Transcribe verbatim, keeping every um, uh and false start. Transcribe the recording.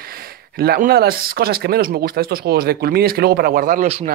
La, una de las cosas que menos me gusta de estos juegos de Coolmini es que luego para guardarlo es una